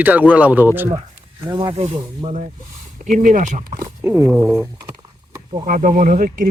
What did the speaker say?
ইটার গুঁড়া মতো হচ্ছে। নেমাটোড মানে কৃমিনাশক, পোকা দমন হবে।